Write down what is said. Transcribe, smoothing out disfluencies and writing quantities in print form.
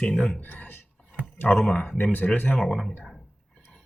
있는 아로마 냄새를 사용하곤 합니다.